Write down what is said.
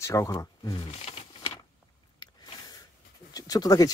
違うかな。うん。ちょっとだけ。